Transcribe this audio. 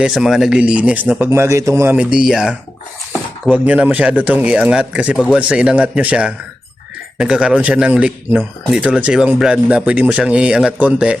Guys, sa mga naglilinis, no? Pag mga itong mga Midea, huwag nyo na masyado tong iangat kasi pag once na inangat nyo siya, nagkakaroon siya ng leak, no? Hindi tulad sa ibang brand na pwede mo siyang iangat konti.